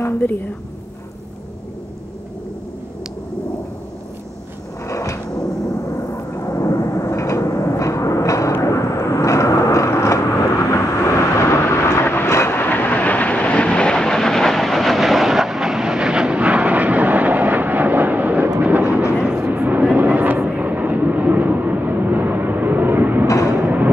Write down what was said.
On video. That's just unnecessary.